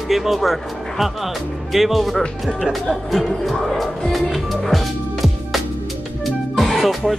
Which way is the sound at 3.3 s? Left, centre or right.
Centre.